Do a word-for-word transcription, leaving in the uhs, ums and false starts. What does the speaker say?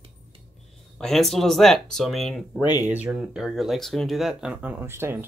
My hand still does that, so I mean, Ray, is your are your legs gonna do that? I don't, I don't understand.